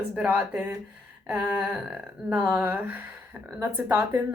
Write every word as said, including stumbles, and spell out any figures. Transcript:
Збирати е, на, на цитати.